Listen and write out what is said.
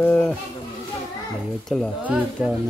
Lawv yuav coj los khi rau.